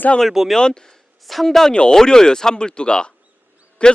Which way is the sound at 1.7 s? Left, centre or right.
Left.